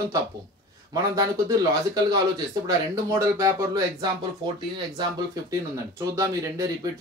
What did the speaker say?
తప్పు. మనం దాని కొద్దిగా లాజికల్గా ఆలోచిస్తే ఇప్పుడు ఆ రెండు మోడల్ పేపర్లు ఎగ్జాంపుల్ 14, ఎగ్జాంపుల్ 15 ఉందండి. చూద్దాం, ఈ రెండే రిపీట్.